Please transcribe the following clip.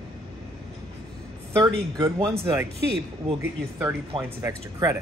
30 good ones that I keep will get you 30 points of extra credit.